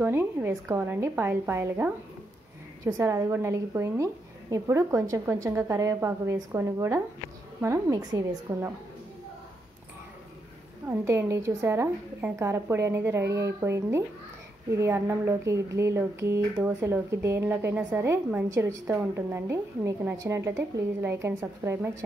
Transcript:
వేసుకోవాలండి పాయలు పాయలుగా. చూసారా, అది కూడా నలిగిపోయింది. ఇప్పుడు కొంచెం కొంచెంగా కరివేపాకు వేసుకొని కూడా మనం మిక్సీ వేసుకుందాం. అంతే అండి. చూసారా, కారపొడి అనేది రెడీ అయిపోయింది. ఇది అన్నంలోకి, ఇడ్లీలోకి, దోశలోకి, దేనిలోకైనా సరే మంచి రుచితో ఉంటుందండి. మీకు నచ్చినట్లయితే please like and subscribe my channel.